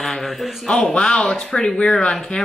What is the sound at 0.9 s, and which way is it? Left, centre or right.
Speech, centre.